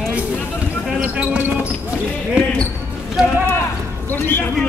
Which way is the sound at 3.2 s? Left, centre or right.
Centre.